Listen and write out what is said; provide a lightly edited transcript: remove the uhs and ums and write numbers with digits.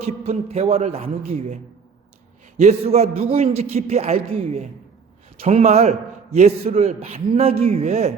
깊은 대화를 나누기 위해, 예수가 누구인지 깊이 알기 위해, 정말 예수를 만나기 위해.